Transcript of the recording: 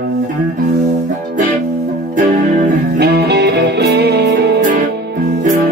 (no speech)